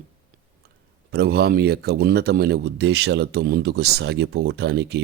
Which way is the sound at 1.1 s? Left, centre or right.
Right.